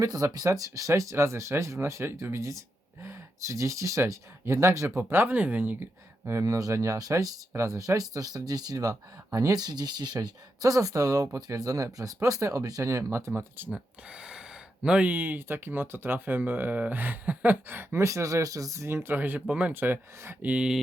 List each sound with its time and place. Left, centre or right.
0.0 s speech: right
4.9 s speech: right
6.3 s speech: right
10.6 s speech: right
13.7 s speech: centre; by 18.9 s right
18.9 s speech: right
19.7 s speech: right
20.4 s speech: centre